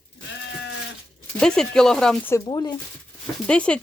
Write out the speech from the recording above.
10 кг цибулі, 10